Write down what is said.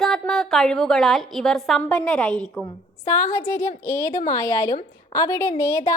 സർഗാത്മക കഴിവുകളാൽ ഇവർ സമ്പന്നരായിരിക്കും. സാഹചര്യം ഏതുമായാലും അവിടെ.